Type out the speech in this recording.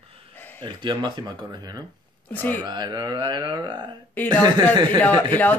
El tío es Matthew McConaughey, ¿no? Sí. Alright. Y la otra.